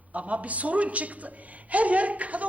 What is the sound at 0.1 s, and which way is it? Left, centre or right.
A woman's voice, right.